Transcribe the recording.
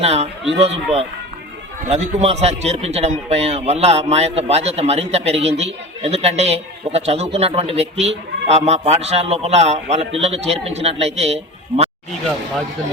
ఈరోజు రవికుమార్ సార్ చేర్పించడం వల్ల మా యొక్క బాధ్యత మరింత పెరిగింది. ఎందుకంటే ఒక చదువుకున్నటువంటి వ్యక్తి మా పాఠశాల లోపల వాళ్ళ పిల్లలు చేర్పించినట్లయితే బాధ్యతలు.